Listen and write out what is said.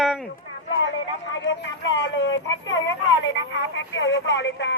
ง น้ำรอเลยนะคะ ยกน้ำรอเลยแพ็คเดียวยกรอเลยนะคะแพ็คเดียวยกรอเลยจ้า